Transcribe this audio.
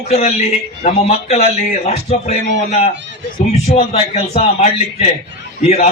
ಯುವಕರಲ್ಲಿ, ನಮ್ಮ ಮಕ್ಕಳಲ್ಲಿ ರಾಷ್ಟ್ರ ಪ್ರೇಮವನ್ನ ತುಂಬಿಸುವಂತ ಕೆಲಸ ಮಾಡಲಿಕ್ಕೆ ಈ.